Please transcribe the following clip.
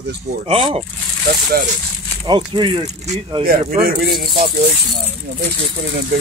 This board. Oh. That's what that is. Oh, through your heat. Yeah, we did a population on it. You know, basically put it in big.